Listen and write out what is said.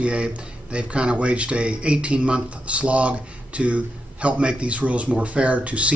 They've kind of waged a 18-month slog to help make these rules more fair, to